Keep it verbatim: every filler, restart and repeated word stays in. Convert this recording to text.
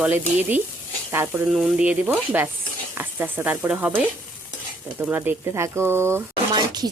জলে দিয়ে দিই, তারপরে নুন দিয়ে দিব, ব্যাস আস্তে আস্তে তারপরে হবে। তো তোমরা দেখতে থাকো। আমার।